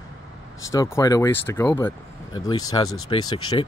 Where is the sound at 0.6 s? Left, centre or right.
Centre.